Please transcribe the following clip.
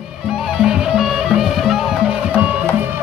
(no speech)